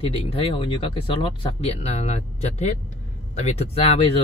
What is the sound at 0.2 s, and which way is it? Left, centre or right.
Speech, left.